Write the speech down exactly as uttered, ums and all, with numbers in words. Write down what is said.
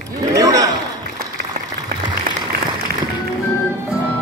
Lliure!